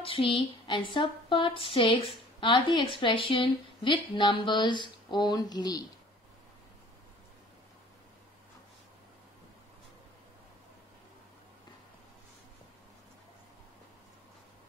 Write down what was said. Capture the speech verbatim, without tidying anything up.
three and subpart six are the expression with numbers only.